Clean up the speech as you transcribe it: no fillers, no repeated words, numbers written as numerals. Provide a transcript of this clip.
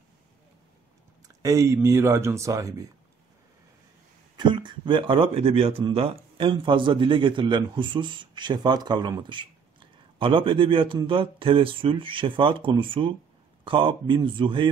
Ey miracın sahibi! Türk ve Arap edebiyatında en fazla dile getirilen husus şefaat kavramıdır. Arap edebiyatında tevessül, şefaat konusu Ka'b bin Zuheyr.